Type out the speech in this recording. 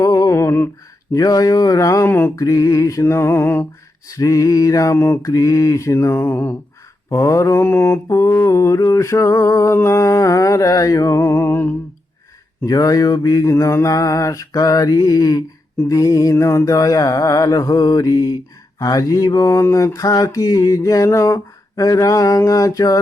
জয় রামকৃষ্ণ শ্রীরামকৃষ্ণ পরম পুরুষ নারায়ণ। জয় বিঘ্ননাশকারী দীন দয়াল হরি, আজীবন থাকি যেন রাঙা।